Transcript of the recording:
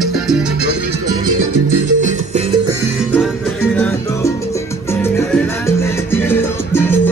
(no speech)